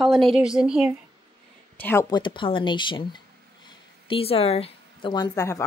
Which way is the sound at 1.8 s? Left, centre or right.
Centre.